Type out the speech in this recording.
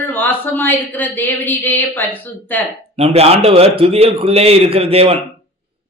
வாசமாயிருக்கிற தேவரீரே பரிசுத்தர். நம்முடைய ஆண்டவர் துதியலுக்குள்ளே இருக்கிற தேவன்.